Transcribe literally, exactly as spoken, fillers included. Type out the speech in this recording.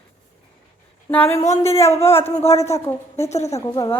না, আমি মন্দিরে যাবো বাবা, তুমি ঘরে থাকো, ভেতরে থাকো বাবা।